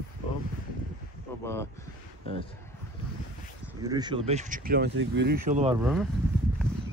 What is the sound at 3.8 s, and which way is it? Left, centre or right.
Speech, centre.